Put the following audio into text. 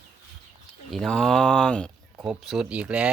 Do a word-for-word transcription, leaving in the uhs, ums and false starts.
พี่น้องครบสุดอีกแล้ว